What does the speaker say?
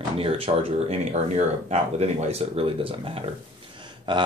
near a charger or near an outlet anyway, so it really doesn't matter.